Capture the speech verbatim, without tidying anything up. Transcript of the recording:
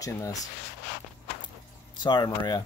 Watching this. Sorry, Maria.